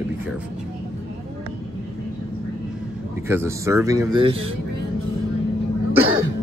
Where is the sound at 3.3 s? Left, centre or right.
Centre.